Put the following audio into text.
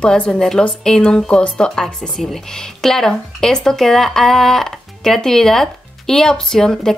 Puedas venderlos en un costo accesible. Claro, esto queda a creatividad y a opción de